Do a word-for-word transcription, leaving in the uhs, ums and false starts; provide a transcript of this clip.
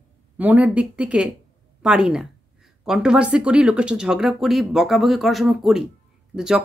মনের দিক থেকে পারি না। কন্ট্রোভার্সি করি, লোকের সাথে ঝগড়া করি, বকাবকি করার সময় করি, কিন্তু যখন